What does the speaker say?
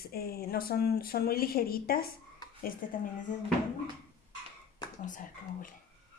No son muy ligeritas. Este también es de durazno. Vamos a ver cómo huele.